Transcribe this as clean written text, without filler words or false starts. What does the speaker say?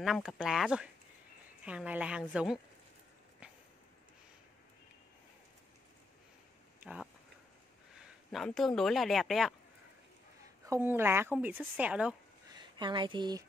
5 cặp lá rồi. Hàng này là hàng giống. Đó. Nó cũng tương đối là đẹp đấy ạ. Không, lá không bị sứt sẹo đâu. Hàng này thì